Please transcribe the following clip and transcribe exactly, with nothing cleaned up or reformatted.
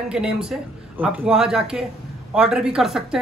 के नेम से। आप वहाँ जाके ऑर्डर भी कर सकते हैं।